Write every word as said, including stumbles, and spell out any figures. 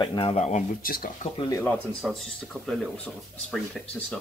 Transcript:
Now that one, we've just got a couple of little odds and sods, just a couple of little sort of spring clips and stuff.